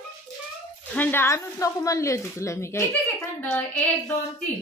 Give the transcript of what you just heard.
थंड आणूच नको म्हणले होते तुला मी काही. किती घे थंड? 1, 2, 3.